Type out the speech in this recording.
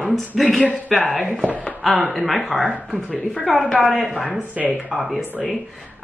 The gift bag in my car. Completely forgot about it by mistake, obviously.